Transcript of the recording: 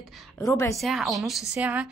ربع ساعة أو نص ساعة.